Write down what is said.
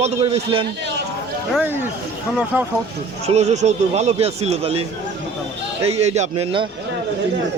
কত করে বেচলেন? এই 1670। 1670। ভালো পেঁয়াজ ছিল তাহলে। এইটা আপনার না?